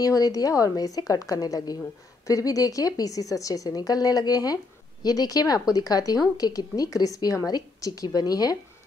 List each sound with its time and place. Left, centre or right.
0.0 s a woman's voice: left